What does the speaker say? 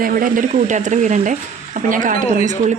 ഇവിടെ എന്റെ ഒരു കൂട്ടുകാരത്തിന്റെ വീടുണ്ട്. അപ്പോൾ ഞാൻ കാട്ടുപറമ്പ് സ്കൂളിൽ.